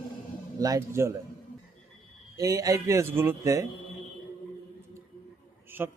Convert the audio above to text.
Light জ্বলে। এই আইপিএসগুলোতে সব।